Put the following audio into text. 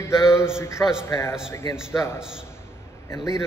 Those who trespass against us, and lead